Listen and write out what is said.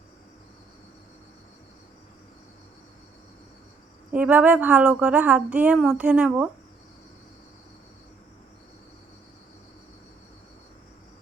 এভাবে ভালো করে হাত দিয়ে মথে নেব।